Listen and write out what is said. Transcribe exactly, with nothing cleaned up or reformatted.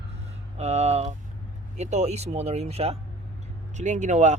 Uh, ito is monorim siya. Actually, ang ginawa.